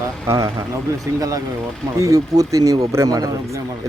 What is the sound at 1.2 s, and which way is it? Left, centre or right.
A man's voice, right.